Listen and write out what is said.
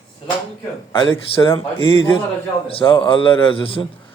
Selamünaleyküm. Aleykümselam. İyidir. Hayırlı cumalar Hacı abi. Sağ ol, Allah razı olsun.